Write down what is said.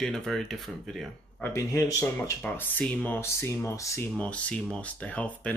Doing a very different video. I've been hearing so much about sea moss, sea moss, sea moss, sea moss, the health benefits.